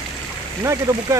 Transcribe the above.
Να και το μπουκάλι.